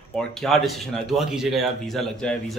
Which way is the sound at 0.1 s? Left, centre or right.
Centre.